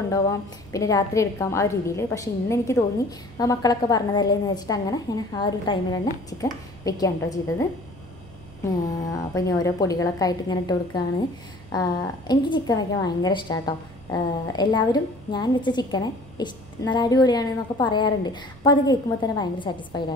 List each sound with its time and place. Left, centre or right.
0.1 s a woman's voice: centre
8.6 s a woman's voice: centre